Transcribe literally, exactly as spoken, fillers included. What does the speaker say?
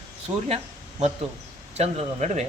ಸೂರ್ಯ ಮತ್ತು ಚಂದ್ರನ ನಡುವೆ.